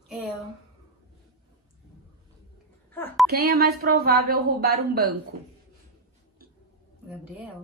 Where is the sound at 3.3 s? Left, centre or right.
Right.